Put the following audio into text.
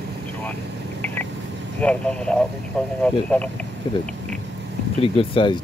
2-1. Yeah, remember the outreach program Get a pretty good sized.